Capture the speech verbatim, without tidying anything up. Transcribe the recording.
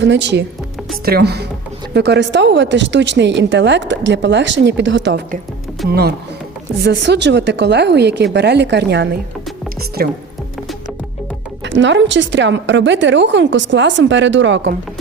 Вночі. Стрьом. Використовувати штучний інтелект для полегшення підготовки. Норм. Засуджувати колегу, який бере лікарняний. Стрьом. Норм чи стрьом робити руханку з класом перед уроком.